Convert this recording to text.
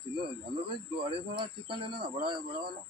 Kilo भाई 200-250 वाला chicken ले लेना, बड़ा बड़ा वाला।